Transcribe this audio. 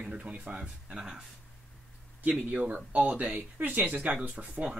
325.5. Give me the over all day. There's a chance this guy goes for 400.